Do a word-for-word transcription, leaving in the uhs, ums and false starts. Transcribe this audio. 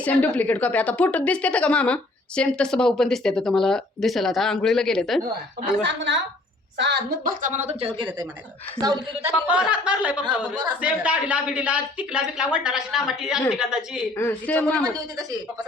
Same duplicate copy. आता photo दिसते का मामा? सेम तसं भाऊ पण दिसते तर तुम्हाला दिसेल. आता आंघोळीला गेले तर. हो. पप्पाला सांगू ना, साध मुत भाचा म्हणा तुमच्यावर गेलं ते म्हणायचं. सावली केली टाकली. पप्पावर हात मारलाय पप्पावर. हा, पप्पावर हात मारलाय. सेम दाढीला बिडीला तिकला बिकला वडणार अशी नामाटी अंतिकांदाची. सेम मामा. म्हणली होती तशी पप्पा.